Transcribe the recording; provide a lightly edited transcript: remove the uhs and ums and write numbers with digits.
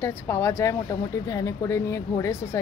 Touch পাওয়া যায় মোটামুটি, ভ্যানে করে নিয়ে ঘোরে।